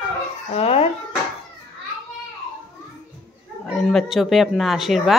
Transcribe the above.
और इन बच्चों पे अपना आशीर्वाद।